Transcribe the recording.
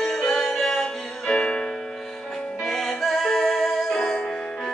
I love you like never.